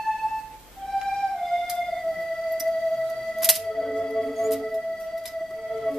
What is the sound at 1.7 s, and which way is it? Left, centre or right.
Music, centre.